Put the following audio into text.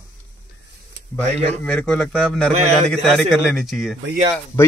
भाई मेरे को लगता है अब नरक में जाने की तैयारी कर लेनी चाहिए। भैया।